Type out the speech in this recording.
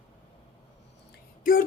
Gördüm.